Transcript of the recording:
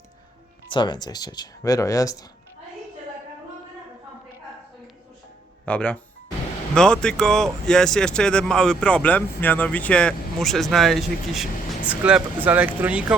Co więcej chcieć? Wyro jest. Dobra. No, tylko jest jeszcze jeden mały problem, mianowicie muszę znaleźć jakiś sklep z elektroniką.